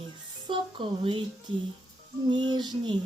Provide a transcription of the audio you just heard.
Соковиті, ніжні.